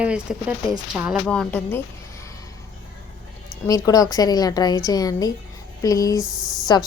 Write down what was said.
వేస్తే కూడా టేస్ట్ చాలా బాగుంటుంది. మీరు కూడా ఒకసారి ఇలా ట్రై చేయండి ప్లీజ్.